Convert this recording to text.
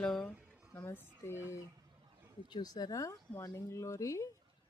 Hello నమస్తే. ఇది చూసారా మార్నింగ్ గ్లోరీ.